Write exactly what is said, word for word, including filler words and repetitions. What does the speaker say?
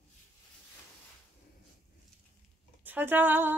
Ta-da!